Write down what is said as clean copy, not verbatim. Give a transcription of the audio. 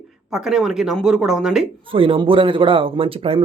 పక్కనే మనకి నంబూరు కూడా ఉందండి. సో ఈ నంబూరు అనేది కూడా ఒక మంచి ప్రైమ్.